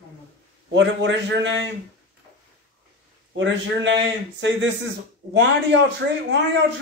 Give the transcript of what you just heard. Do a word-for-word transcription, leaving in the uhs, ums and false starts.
What, what is your name? What is your name? See, this is, why do y'all treat, why are y'all